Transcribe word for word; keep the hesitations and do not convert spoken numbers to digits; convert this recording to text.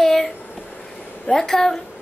Welcome.